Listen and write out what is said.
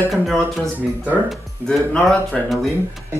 Second neurotransmitter, the noradrenaline,